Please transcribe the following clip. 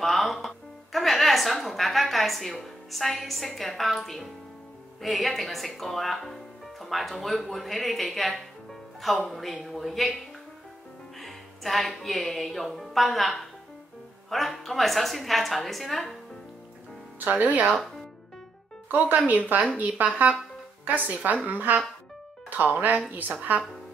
房。今日咧想同大家介紹西式嘅包點，你哋一定係食過啦，同埋仲會喚起你哋嘅童年回憶，就係椰蓉賓啦。好啦，咁我哋首先睇下材料先啦。材料有高筋麵粉200克、吉士粉5克、糖咧20克。